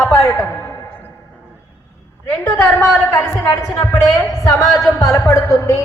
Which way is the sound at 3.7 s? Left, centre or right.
Left.